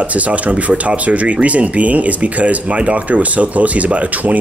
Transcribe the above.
Testosterone before top surgery. Reason being is because my doctor was so close. He's about a 20